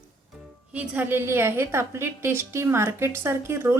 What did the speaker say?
ही झालेली आहेत आपली टेस्टी मार्केटसारखी रोल.